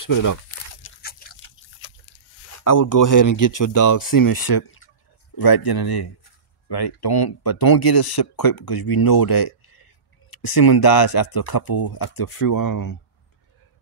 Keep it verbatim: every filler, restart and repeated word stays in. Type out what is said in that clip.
Spit it up. I would go ahead and get your dog semen shipped right then and there, right? Don't, but don't get it shipped quick, because we know that semen dies after a couple, after a few um.